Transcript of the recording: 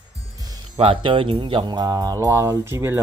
Và chơi những dòng loa JBL.